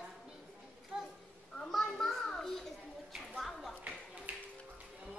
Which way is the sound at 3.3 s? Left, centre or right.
Centre.